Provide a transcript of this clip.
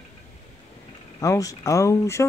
I'll show.